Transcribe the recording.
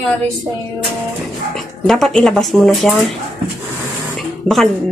Nangyari sa'yo? Dapat ilabas mo na siya. Baka.